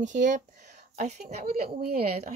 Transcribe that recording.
Here, I think that would look weird.